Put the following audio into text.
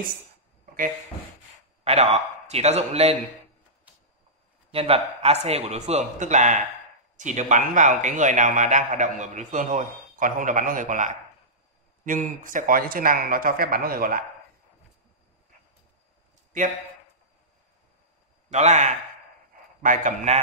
Ok. Bài đỏ chỉ tác dụng lên nhân vật AC của đối phương, tức là chỉ được bắn vào cái người nào mà đang hoạt động ở đối phương thôi, còn không được bắn vào người còn lại. Nhưng sẽ có những chức năng nó cho phép bắn vào người còn lại. Tiếp đó là bài cẩm nang.